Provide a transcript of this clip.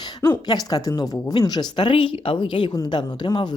Ну, як сказати нового, він вже старий, але я його недавно отримав.